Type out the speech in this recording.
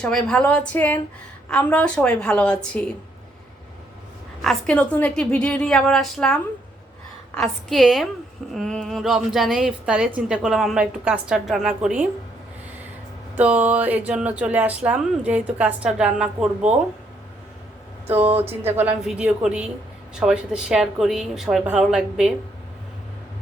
সবাই ভালো আছেন, আমরাও সবাই ভালো আছি। আজকে নতুন একটি ভিডিও নিয়ে আবার আসলাম। আজকে রমজানে ইফতারে চিন্তা করলাম আমরা একটু কাস্টার্ড রান্না করি, তো এর জন্য চলে আসলাম। যেহেতু কাস্টার্ড রান্না করব, তো চিন্তা করলাম ভিডিও করি, সবার সাথে শেয়ার করি, সবাই ভালো লাগবে।